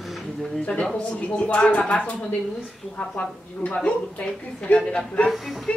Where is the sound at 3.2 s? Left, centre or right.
Left.